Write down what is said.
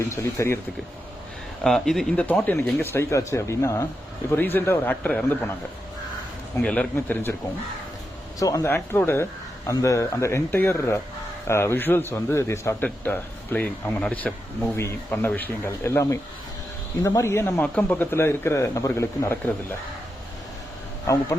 சொல்லி தெரியறதுக்கு. இந்த தாட் எனக்கு எங்கே ஸ்ட்ரைக் ஆச்சு அப்படின்னா, இப்போ ரீசெண்டாக ஒரு ஆக்டர் இறந்து போனாங்க, உங்க எல்லாருக்குமே தெரிஞ்சிருக்கும். ஸோ அந்த ஆக்டரோட அந்த என்டையர் விஷுவல்ஸ் வந்து they started playing. அவங்க நடித்த மூவி, பண்ண விஷயங்கள் எல்லாமே. இந்த மாதிரி ஏன் நம்ம அக்கம் பக்கத்தில் இருக்கிற நபர்களுக்கு நடக்கிறது இல்லை? அவங்க பண்ண